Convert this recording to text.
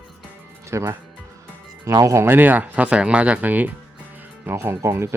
ใช่ไหม เงาของไอ้เนี่ยถ้าแสงมาจากตรงนี้ เงาของกล่องนี้ก็